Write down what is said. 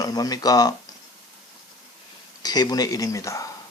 얼마입니까? K분의 1입니다.